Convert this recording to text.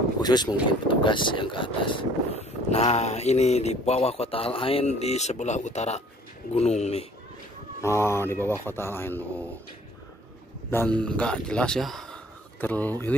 Khusus mungkin petugas yang ke atas. Nah, ini di bawah kota Al Ain di sebelah utara gunung nih. Nah, di bawah kota Al Ain. Oh. Dan nggak jelas ya. Ini.